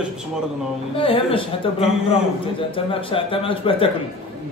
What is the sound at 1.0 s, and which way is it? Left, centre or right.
Speech, centre.